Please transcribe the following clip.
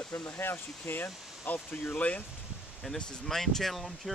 From the house you can, off to your left, and this is main channel on